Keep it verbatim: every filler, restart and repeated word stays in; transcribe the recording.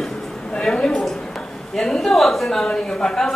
Revenue work எந்த ஒர்க்குனாலும் நீங்கள் பட்டா.